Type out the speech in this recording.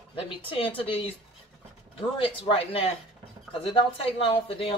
Let me tend to these grits right now, because it don't take long for them.